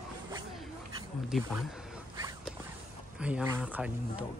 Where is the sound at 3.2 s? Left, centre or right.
Centre.